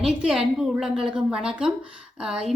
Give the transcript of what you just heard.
அனைத்து அன்பு உள்ளங்களுக்கும் வணக்கம்.